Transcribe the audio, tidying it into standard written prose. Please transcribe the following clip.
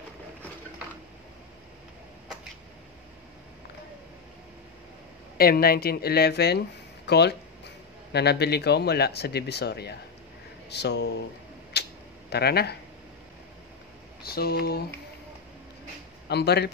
M1911 Colt na nabili ko mula sa Divisoria. So, tara na. So, ang baril.